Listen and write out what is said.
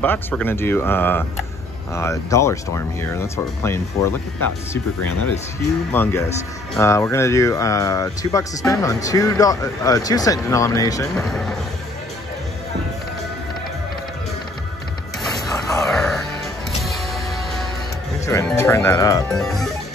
Bucks. We're gonna do Dollar Storm here. That's what we're playing for. Look at that super grand. That is humongous. We're gonna do $2 to spend on 2 cent denomination. Let me go ahead and turn that up.